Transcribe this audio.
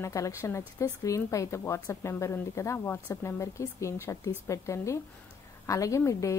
Collection నచ్చితే screen పై అయితే WhatsApp number ఉంది కదా, వాట్సాప్ నెంబర్కి స్క్రీన్ షాట్ తీసి పెట్టండి. అలాగే మీరు.